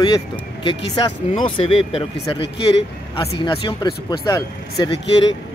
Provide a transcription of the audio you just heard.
Proyecto que quizás no se ve, pero que se requiere asignación presupuestal, se requiere.